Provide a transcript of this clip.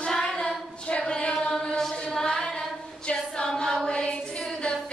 China, traveling on ocean liner, just on my way to the.